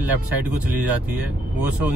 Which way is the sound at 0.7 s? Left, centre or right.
Centre.